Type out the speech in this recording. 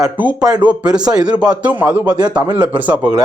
2.0 பெருசாக எதிர்பார்த்தும் அது பார்த்தீங்கன்னா தமிழில் பெருசாக போகல.